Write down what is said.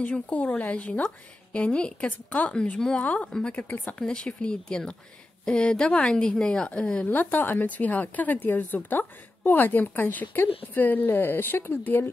نجيو نكوروا العجينة، يعني كتبقى مجموعة ما كتلصقناش في اليد ديالنا. دابا عندي هنايا لاطا عملت فيها كاغيط ديال الزبدة، وغادي نبقى نشكل في الشكل ديال.